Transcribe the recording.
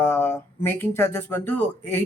Making charges ಬಂದು 8.